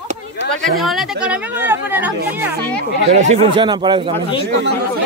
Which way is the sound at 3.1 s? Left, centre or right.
Centre.